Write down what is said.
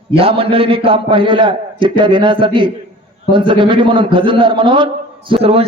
या मंडळींनी काम पाहिलेल्या चिठ्ठ्या देण्यासाठी पंच कमिटी म्हणून, खजिनदार म्हणून सर्व.